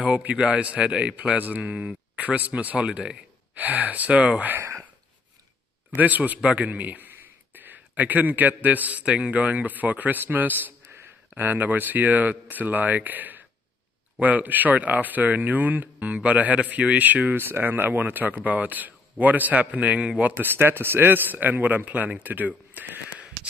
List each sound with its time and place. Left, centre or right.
0.0 s a man's voice: centre
4.6 s a sound: right
5.9 s a man's voice: right